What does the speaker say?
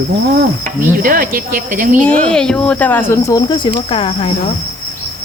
บ่ มีอยู่เด้อ77ก็ยังมี มี เด้อ อยู่แต่ว่า00คือสิบ่กล้าให้ดอก